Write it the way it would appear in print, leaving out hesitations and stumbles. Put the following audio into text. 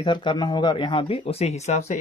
इधर करना होगा और यहाँ भी उसी हिसाब से।